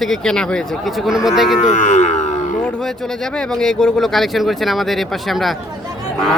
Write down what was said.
থেকে কেনা হয়েছে। কিছুক্ষণের মধ্যে কিন্তু লোড হয়ে চলে যাবে এবং এই গরুগুলো কালেকশন করেছেন আমাদের এপাশে আমরা।